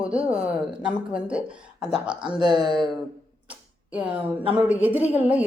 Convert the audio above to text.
போது நமக்கு வந்து அந்த அந்த நம்மளுடைய எதிரிகளில்.